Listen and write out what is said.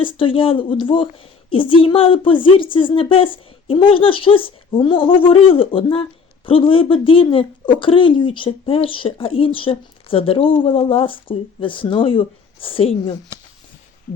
Стояли удвох і здіймали по зірці з небес, і, можна, щось говорили одна про лебедине, окрилюючи перше, а інша задаровувала ласкою, весною синю.